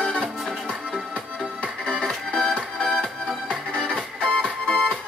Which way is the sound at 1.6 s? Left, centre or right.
Left.